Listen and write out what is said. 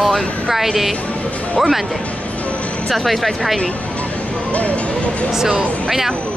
On Friday or Monday. So that's why it's right behind me. So right now,